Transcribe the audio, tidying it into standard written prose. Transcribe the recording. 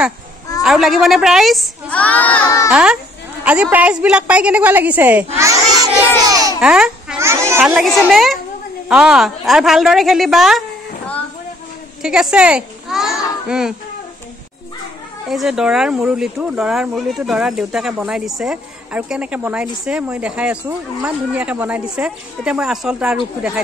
আৰু লাগিবনে প্ৰাইজ? হা, আজি প্ৰাইজবিলাক পাই কেনেকুৱা লাগিছে? হা, ভাল লাগিছে নে? অঁ, আৰু ভালদৰে খেলিবা, ঠিক আছে। এই যে দৰাৰ মুৰুলীটো দৰাৰ দেউতাকে বনাই দিছে আৰু কেনেকৈ বনাই দিছে মই দেখাই আছোঁ। ইমান ধুনীয়াকৈ বনাই দিছে। এতিয়া মই আচল তাৰ ৰূপটো দেখাই।